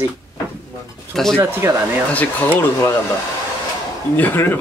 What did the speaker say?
초보자 티가 나네요. 다시 과거로 돌아간다. 인이어를.